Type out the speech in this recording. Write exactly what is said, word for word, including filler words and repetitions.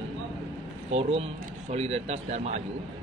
Forum Solidaritas Dharma Ayu.